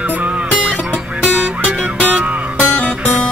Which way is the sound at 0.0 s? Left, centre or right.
Right.